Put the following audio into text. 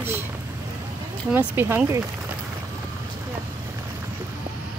They must be hungry. Yeah.